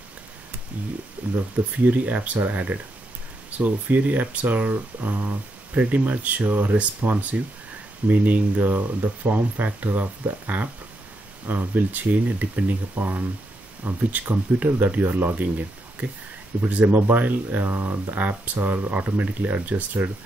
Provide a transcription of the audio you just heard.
The Fiori apps are added. So Fiori apps are pretty much responsive, meaning the form factor of the app will change depending upon which computer that you are logging in. Okay, if it is a mobile, the apps are automatically adjusted.